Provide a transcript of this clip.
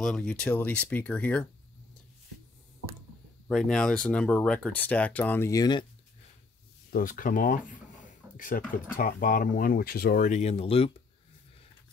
Little utility speaker here. Right now there's a number of records stacked on the unit. Those come off, except for the top bottom one, which is already in the loop.